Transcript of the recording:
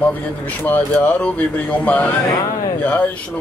וידי בשמי וארו ובריומה. יהי שלום.